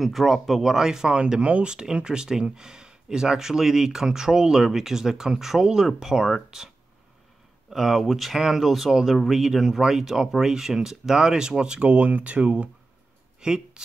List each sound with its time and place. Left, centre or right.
0.0 s speech: centre
1.4 s speech: right; by 6.3 s centre
7.7 s speech: centre; by 12.6 s right
13.4 s speech: centre